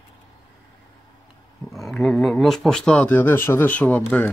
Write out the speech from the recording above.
L'ho spostati adesso va bene.